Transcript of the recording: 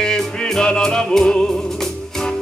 Viran al amor.